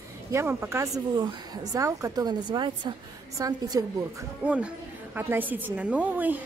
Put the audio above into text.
Я вам показываю зал, который называется Санкт-Петербург. Он относительно новый.